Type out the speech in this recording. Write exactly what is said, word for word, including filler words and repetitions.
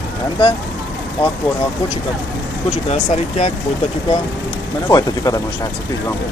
Rendben. Akkor ha a kocsikat, kocsit elszállítják, folytatjuk a menetet? Folytatjuk a demonstrációt, így van.